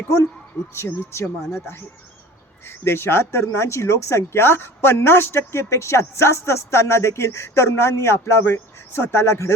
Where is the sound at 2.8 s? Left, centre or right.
Left.